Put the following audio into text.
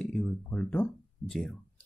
U equal to 0.